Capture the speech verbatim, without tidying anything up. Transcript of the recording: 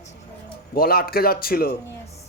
গলা আটকে যাচ্ছিল।